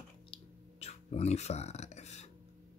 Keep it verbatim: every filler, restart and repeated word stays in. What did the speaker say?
twenty-five.